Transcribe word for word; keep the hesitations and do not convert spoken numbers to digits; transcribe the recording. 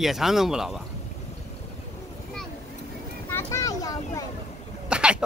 野蚕弄不了吧？那你打大妖怪。大妖。